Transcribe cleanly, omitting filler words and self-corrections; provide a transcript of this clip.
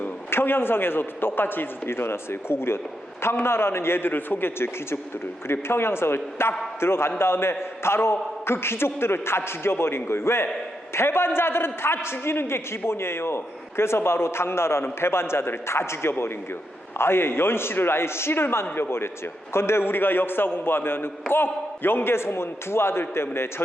평양성에서도 똑같이 일어났어요. 고구려. 당나라는 얘들을 속였죠. 귀족들을. 그리고 평양성을 딱 들어간 다음에 바로 그 귀족들을 다 죽여버린 거예요. 왜? 배반자들은 다 죽이는 게 기본이에요. 그래서 바로 당나라는 배반자들을 다 죽여버린 거예요. 아예 연씨를 아예 씨를 말려버렸죠. 그런데 우리가 역사 공부하면 꼭 연개소문 두 아들 때문에.